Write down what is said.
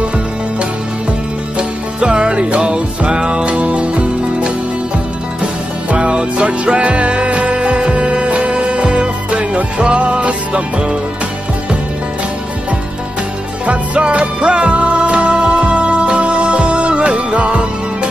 Dirty old town. Clouds are drifting across the moon. Cats are prowling on.